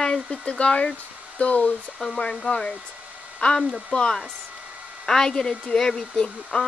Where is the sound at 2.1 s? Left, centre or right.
Centre.